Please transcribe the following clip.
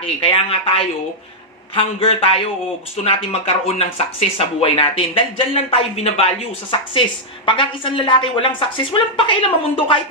Kaya nga tayo, hunger tayo o gusto natin magkaroon ng success sa buhay natin. Dahil dyan lang tayo binavalue sa success. Pag ang isang lalaki walang success, walang pakialam ang mundo kahit